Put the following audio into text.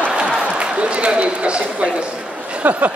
どちらに行くか心配です。